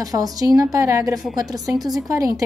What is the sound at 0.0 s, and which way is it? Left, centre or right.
A woman's voice, right.